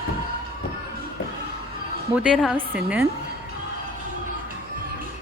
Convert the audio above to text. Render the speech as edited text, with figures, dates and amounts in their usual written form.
모델하우스는